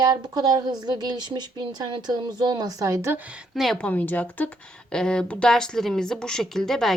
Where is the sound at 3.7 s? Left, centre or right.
Centre.